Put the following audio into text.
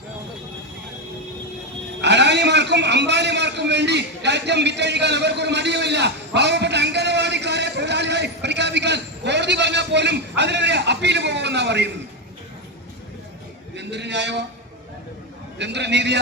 അഡാനിമാർക്കും അംബാനിമാർക്കും വേണ്ടി രാജ്യം വിറ്റഴിക്കാൻ അവർക്കൊരു മടിയുമില്ല. പാവപ്പെട്ട അംഗനവാടിക്കാരെ തൊഴിലാളികളെ പ്രഖ്യാപിക്കാൻ കോടതി പറഞ്ഞാൽ പോലും അതിനെതിരെ അപ്പീൽ പോകുമെന്നാ പറയുന്നത്. എന്തൊരു ന്യായമോ, എന്തൊരു നീതിയാ?